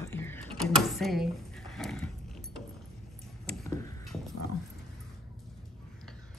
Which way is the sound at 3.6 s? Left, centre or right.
Centre.